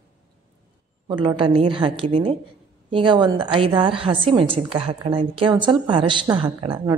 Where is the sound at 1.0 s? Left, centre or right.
Right.